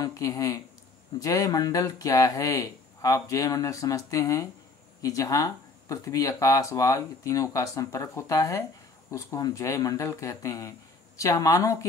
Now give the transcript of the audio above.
के हैं। जयमंडल क्या है? आप जयमंडल समझते हैं कि जहाँ पृथ्वी, आकाश, वायु तीनों का संपर्क होता है उसको हम जयमंडल कहते हैं। चाहमानों के।